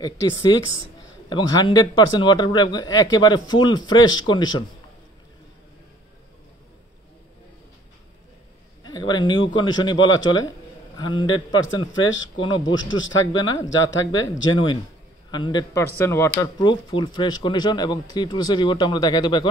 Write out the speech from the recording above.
86 এবং 100% ওয়াটারপ্রুফ এবং একেবারে full fresh condition, একেবারে নিউ কন্ডিশনই বলা চলে। 100% ফ্রেশ, কোনো বুস্টুস থাকবে না, যা থাকবে genuine, 100% waterproof, full fresh condition. এবং 3 টুলসের রিপোর্টটা আমরা দেখাই দেবো এখন।